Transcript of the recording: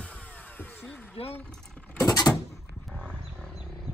See junk.